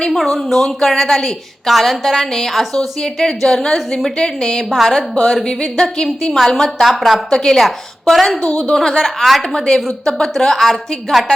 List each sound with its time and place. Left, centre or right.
0.2 s a woman's voice: centre
6.8 s a woman's voice: centre
8.4 s a woman's voice: left
8.7 s a woman's voice: centre